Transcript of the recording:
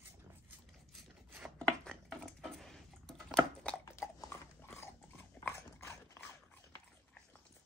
(no speech)